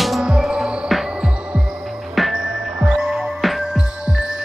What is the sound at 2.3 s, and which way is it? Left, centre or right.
Music, right.